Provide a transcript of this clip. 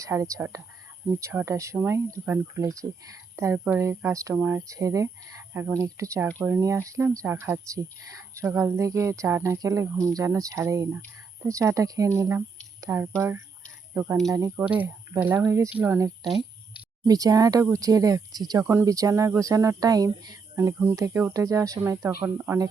6:30। আমি 6টার সময় দোকান খুলেছি। তারপরে কাস্টমার ছেড়ে এখন একটু চা করে নিয়ে আসলাম, চা খাচ্ছি। সকাল থেকে চা না খেলে ঘুম যেন ছাড়েই না, তো চাটা খেয়ে নিলাম। তারপর দোকানদানি করে বেলা হয়ে গেছিলো অনেকটাই। বিছানাটা গুছিয়ে রাখছি। যখন বিছানা গোছানোর টাইম, মানে ঘুম থেকে উঠে যাওয়ার সময়, তখন অনেক।